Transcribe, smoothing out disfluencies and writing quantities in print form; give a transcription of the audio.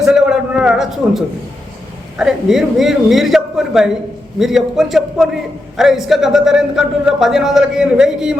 ఎవడు అంటున్నాడు ఆడ చూపించు. అరే మీరు మీరు మీరు చెప్పుకొని భయ్, మీరు చెప్పుకొని. అరే ఇసుక గంత ధర ఎందుకు అంటున్నారు? 1500కి 1000కి.